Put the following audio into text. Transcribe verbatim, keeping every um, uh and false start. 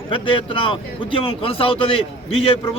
పెద్ద ఎత్తున ఉద్యమం కొనసాగుతుంది. బీజేపీ ప్రభుత్వం.